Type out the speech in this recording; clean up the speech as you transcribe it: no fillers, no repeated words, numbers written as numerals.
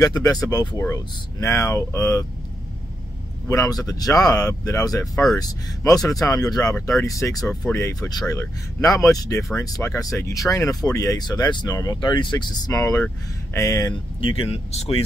Got the best of both worlds. Now, when I was at the job that I was at first, most of the time you'll drive a 36 or a 48 foot trailer. Not much difference. Like I said, you train in a 48, so that's normal. 36 is smaller and you can squeeze.